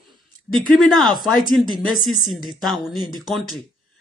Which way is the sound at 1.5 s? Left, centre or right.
Centre.